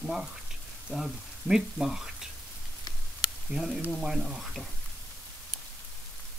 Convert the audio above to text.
Mitgmacht. Ich han immer mein Achter.